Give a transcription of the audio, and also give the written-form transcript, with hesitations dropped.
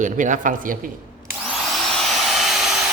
ปิดนะพี่นะฟังเสียงพี่